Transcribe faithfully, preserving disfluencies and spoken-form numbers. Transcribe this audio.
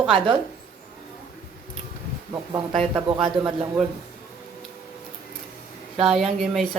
Avocado? Mukbang tayo tabokado, madlang world. Sayang, di may.